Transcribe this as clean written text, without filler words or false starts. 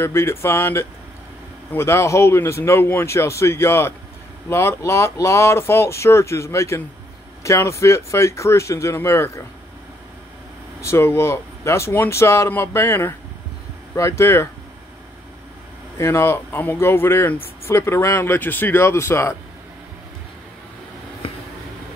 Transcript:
Be that find it. And without holiness no one shall see God. Lot of false churches making counterfeit fake Christians in America. So that's one side of my banner right there. And I'm going to go over there and flip it around and let you see the other side.